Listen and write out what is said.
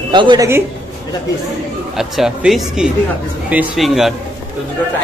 কাকু এটা কি? এটা ফিশ। আচ্ছা, ফিশ কি? Fish finger. তো দুটো।